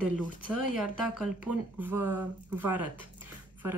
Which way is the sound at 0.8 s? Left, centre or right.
Centre.